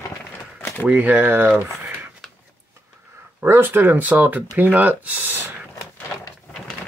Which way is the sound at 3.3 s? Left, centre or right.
Right.